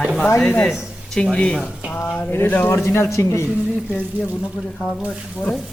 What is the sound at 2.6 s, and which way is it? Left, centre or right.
Speech, left.